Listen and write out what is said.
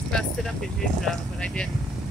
Messed it up as usual, but I didn't.